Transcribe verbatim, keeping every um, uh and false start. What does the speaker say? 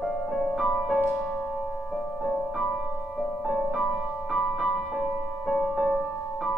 (no speech)